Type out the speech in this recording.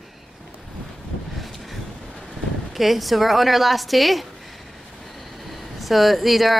Okay, so we're on our last two. So these are